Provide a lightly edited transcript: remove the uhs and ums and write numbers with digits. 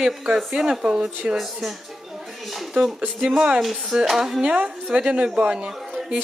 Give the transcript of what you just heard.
Крепкая пена получилась. То снимаем с огня, с водяной бани. И